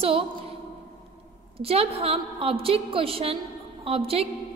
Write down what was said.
जब हम object question object.